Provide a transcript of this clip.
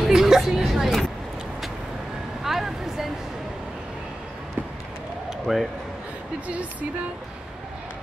Can you see, like, I represent you. Wait. Did you just see that?